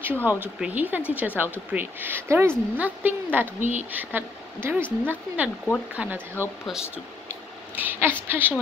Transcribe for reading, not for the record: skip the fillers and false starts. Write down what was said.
You how to pray. He can teach us how to pray. There is nothing that God cannot help us to. Especially.